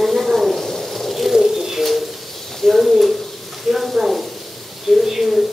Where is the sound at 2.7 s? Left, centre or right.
Centre.